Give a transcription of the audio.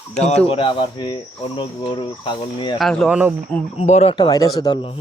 দেওয়ার পরে আবার অন্য গরু ছাগল নিয়ে আসলো, অন্য বড় একটা ভাইরাসে ধরলো।